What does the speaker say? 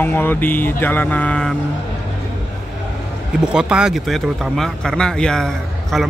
Nongol di jalanan ibu kota gitu ya terutama, karena ya kalau